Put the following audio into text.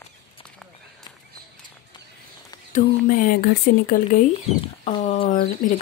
तो मैं घर से निकल गई और मेरे।